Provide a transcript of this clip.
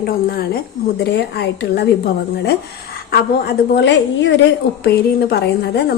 ഒന്നാണ് മുതിര ആയിട്ടുള്ള വിഭവങ്ങൾ. അപ്പോൾ അതുപോലെ ഈ ഒരു ഉപ്പേരി എന്ന് പറയുന്നത്.